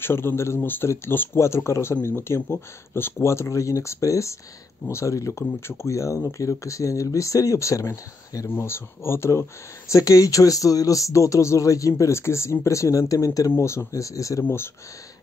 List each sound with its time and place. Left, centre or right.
0.0 s speech: left
8.5 s speech: left
14.4 s speech: left